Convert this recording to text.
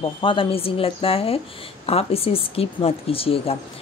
बहुत अमेजिंग लगता है, आप इसे स्किप मत कीजिएगा।